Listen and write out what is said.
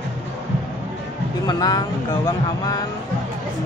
Tim menang, gawang aman.